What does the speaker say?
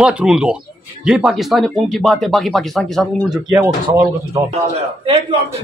मत रोन दो। ये पाकिस्तानी कौम की बात है, बाकी पाकिस्तान के साथ उन्होंने जो किया है वो सवालों का तो जवाब।